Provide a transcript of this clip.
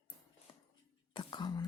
Така вона.